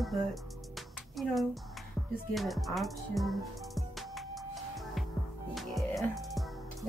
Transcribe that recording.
But you know, just giving options. Yeah.